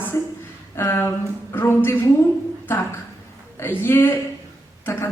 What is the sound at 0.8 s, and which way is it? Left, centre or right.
A woman's voice, left.